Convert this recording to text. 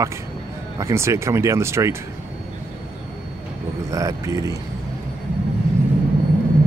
I can see it coming down the street. Look at that beauty.